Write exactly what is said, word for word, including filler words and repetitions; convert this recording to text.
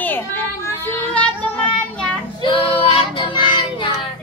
Suap temannya, suap temannya.